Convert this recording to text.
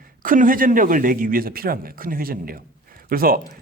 큰 회전력을 내기 위해서 필요한 거예요. 큰 회전력. 그래서